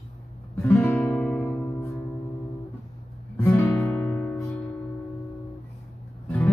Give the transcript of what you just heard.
(no speech)